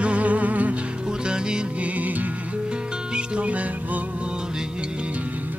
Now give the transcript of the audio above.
U daljini što me voli.